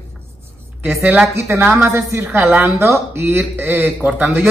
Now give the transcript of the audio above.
Que se la quite, nada más es ir jalando, ir cortando. Yo